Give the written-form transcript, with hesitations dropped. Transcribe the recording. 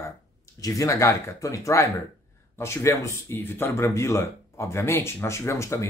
Divina Gálica, Tony Trimer, nós tivemos, e Vittorio Brambilla, obviamente, nós tivemos também